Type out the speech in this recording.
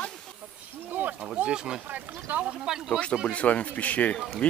А вот здесь мы только что были с вами в пещере.